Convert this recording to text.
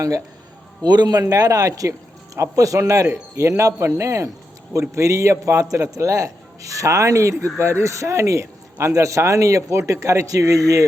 1 மணி நேரம் ஆச்சு. அப்போ சொன்னார், என்ன பண்ணு, ஒரு பெரிய பாத்திரத்தில் சாணி இருக்கு பாரு, சாணி, அந்த சாணியை போட்டு கரைச்சி வெய்யி.